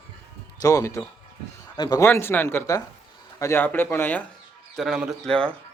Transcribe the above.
જુઓ મિત્રો, અહીં ભગવાન સ્નાન કરતા. આજે આપણે પણ અહીંયા ચરણામૃત લેવા.